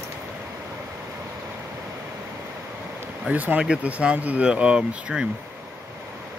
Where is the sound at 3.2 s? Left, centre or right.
Right.